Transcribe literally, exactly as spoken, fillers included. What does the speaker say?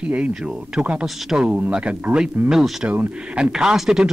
Angel took up a stone like a great millstone and cast it into